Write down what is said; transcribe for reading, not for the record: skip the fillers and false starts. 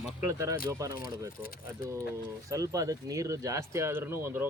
ಮಕ್ಕಳ ಥರ ಜೋಪಾನ ಮಾಡಬೇಕು. ಅದು ಸ್ವಲ್ಪ ಅದಕ್ಕೆ ನೀರು ಜಾಸ್ತಿ ಆದ್ರೂ ಒಂದು ರೋಗ.